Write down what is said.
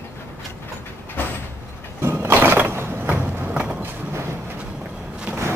(no speech)